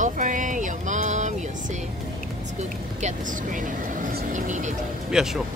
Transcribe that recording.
Girlfriend, your mom, your sis, to go get the screening immediately. Yeah, sure.